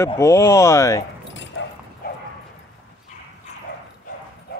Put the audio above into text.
Good boy.